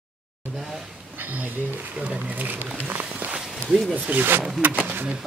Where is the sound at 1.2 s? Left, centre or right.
Right.